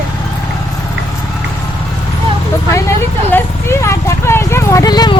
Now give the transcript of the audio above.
তো ফাইনালি চলে এসেছি। আর দেখো এই যে মডেলের।